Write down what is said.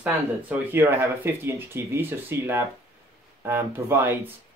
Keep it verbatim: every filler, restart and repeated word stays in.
Standard. So here I have a fifty inch T V, so C-Lab um, provides